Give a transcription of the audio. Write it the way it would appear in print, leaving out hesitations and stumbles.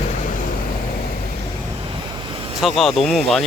차가 너무 많이.